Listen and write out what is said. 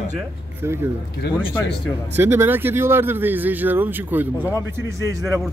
Tebrik ederim. Konuşmak istiyorlar. Seni de merak ediyorlardır diye izleyiciler, onun için koydum. O zaman bütün izleyicilere buradan.